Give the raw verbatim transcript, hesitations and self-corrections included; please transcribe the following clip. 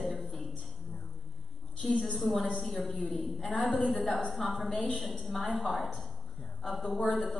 At your feet. Yeah. Jesus, we want to see your beauty. And I believe that that was confirmation to my heart Yeah. of the word that the